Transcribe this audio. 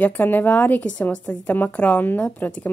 Via Canevari, che siamo stati da Macron, praticamente.